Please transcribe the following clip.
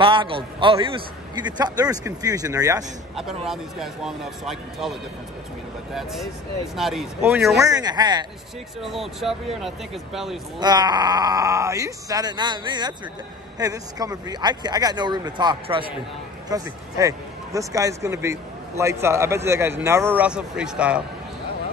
Boggled. Oh, he was, you could tell, there was confusion there, yes? I mean, I've been around these guys long enough so I can tell the difference between them, but it's not easy. Well, when you're wearing a hat. His cheeks are a little chubbier, and I think his belly's a little. Ah, you said it, not me. That's ridiculous. Hey, this is coming for you. I got no room to talk, trust me. Trust me. Hey, this guy's going to be lights out. I bet you that guy's never wrestled freestyle.